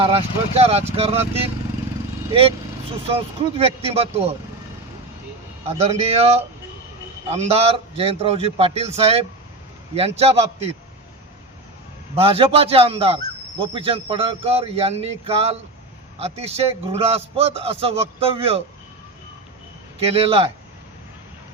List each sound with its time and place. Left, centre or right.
0.0 s a man's voice: right
3.6 s a man's voice: right
5.6 s a man's voice: right
12.1 s a man's voice: right
20.0 s a man's voice: right